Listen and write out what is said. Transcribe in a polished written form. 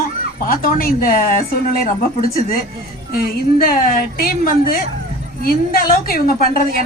பார்த்தோன்னே இந்த சூழ்நிலை ரொம்ப பிடிச்சது. இந்த டீம் வந்து இந்த அளவுக்கு இவங்க பண்றது.